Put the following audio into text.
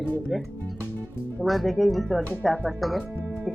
বেরিয়েছে, তোমরা দেখেই বুঝতে পারছো চারপাশ থেকে।